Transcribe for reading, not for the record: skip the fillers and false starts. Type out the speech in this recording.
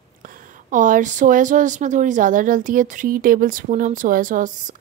और soya sauce इसमें थोड़ी ज़्यादा डलती है, 3 टेबल स्पून हम सोया सॉस।